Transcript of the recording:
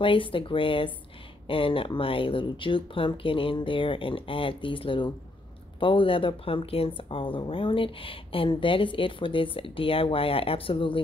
Place the grass and my little juke pumpkin in there and add these little faux leather pumpkins all around it. And that is it for this DIY. I absolutely